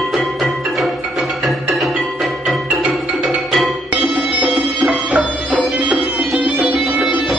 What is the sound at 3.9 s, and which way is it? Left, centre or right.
Music, right.